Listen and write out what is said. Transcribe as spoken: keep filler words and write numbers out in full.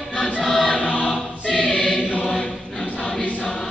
Nantara, Sinoy, Nantabisa.